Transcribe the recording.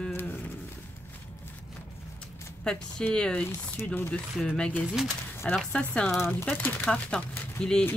Papier issu donc de ce magazine. Alors ça, c'est du papier craft. Il est